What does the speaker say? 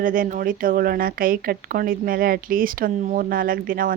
ನೋಡಿ ತಗೊಳ್ಳೋಣ. ಕೈ ಕಟ್ಕೊಂಡಿದ್ಮೇಲೆ ಅಟ್ಲೀಸ್ಟ್ ಒಂದು 3-4 ದಿನ.